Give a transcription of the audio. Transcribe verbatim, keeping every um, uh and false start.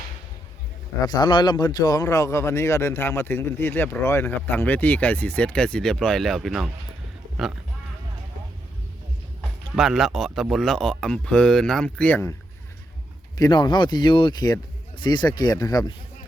นะครับสาวน้อยลำเพลินโชว์ของเราก็วันนี้ก็เดินทางมาถึงเป็นที่เรียบร้อยนะครับตั้งเวทีใกล้สีเซ็ตใกล้สีเรียบร้อยแล้วพี่น้อง เนาะ บ้านละเอตำบลละเออำเภอน้ำเกลี้ยง พี่น้องเฮาที่อยู่เขตศรีสะเกษนะครับ